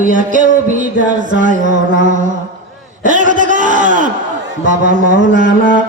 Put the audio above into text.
কেউ বিদেশ যায় না। এই কথা কন। বাবা মাওলানা।